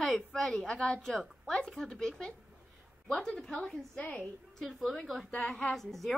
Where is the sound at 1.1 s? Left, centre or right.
Centre.